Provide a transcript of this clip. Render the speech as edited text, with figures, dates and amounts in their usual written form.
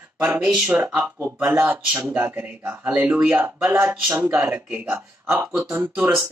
परमेश्वर आपको भला चंगा करेगा। हालेलुया। भला चंगा रखेगा, आपको तंदुरुस्त।